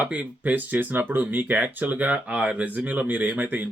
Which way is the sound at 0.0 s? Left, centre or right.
Right.